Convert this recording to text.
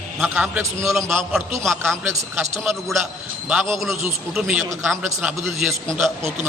మా కాంప్లెక్స్ ఉన్న వాళ్ళం బాగుపడుతూ మా కాంప్లెక్స్ కస్టమర్లు కూడా బాగోగులు చూసుకుంటూ మీ యొక్క కాంప్లెక్స్ని అభివృద్ధి చేసుకుంటూ పోతున్న.